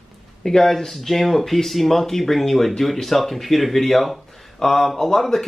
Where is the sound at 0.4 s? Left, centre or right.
Centre.